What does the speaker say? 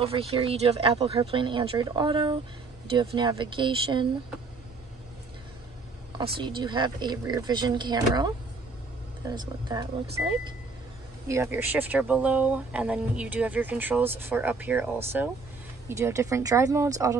Over here you do have Apple CarPlay and Android Auto. You do have navigation. Also, you do have a rear vision camera. That is what that looks like. You have your shifter below, and then you do have your controls for up here also. You do have different drive modes, auto.